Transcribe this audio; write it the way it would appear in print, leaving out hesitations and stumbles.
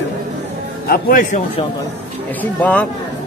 Apoia, chão, Antônio. Esse banco.